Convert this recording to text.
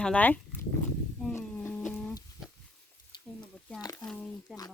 เท่าไหร่ อืม เองบ่จักเฮ้ยจันบ่